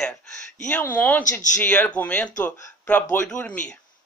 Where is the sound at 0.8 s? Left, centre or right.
Left.